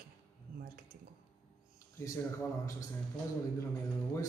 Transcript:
U marketingu. Prije svega hvala vam što ste me pozvali, bilo mi je zadovoljstvo.